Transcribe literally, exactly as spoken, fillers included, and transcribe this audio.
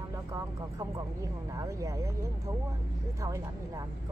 Lo con, còn không còn duyên còn nợ về đó với con thú á, cứ thôi làm gì làm.